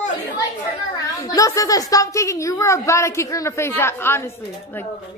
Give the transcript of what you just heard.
You like turn around. Like, No, Cesar, stop kicking. You were about to kick her in the face, honestly. Like.